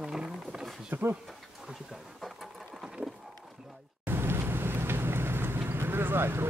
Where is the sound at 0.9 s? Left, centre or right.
Right.